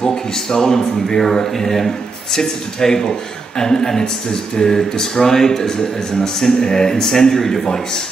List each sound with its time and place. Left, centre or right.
0.0 s speech: centre